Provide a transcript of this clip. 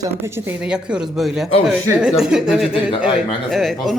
Peçeteyi de yakıyoruz böyle. Oh shit, yakıyor peçeteyi de. Ay, Evet. Onu